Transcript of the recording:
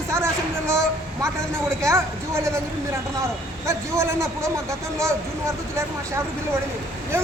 Sir అసెంబ్లీలో మాట్లాడినా కూడా జీవో లేదని చెప్పి మీరు అంటున్నారు. సార్, జీవో లేనప్పుడు మా గతంలో జూన్ వరకు జూలై మా శాలరీ బిల్లు పడింది. ఏ